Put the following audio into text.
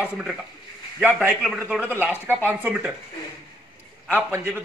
400 metre का, या आप 2.5 किलोमीटर दौड़ रहे हो तो लास्ट का 500 मीटर आप पंजे पे।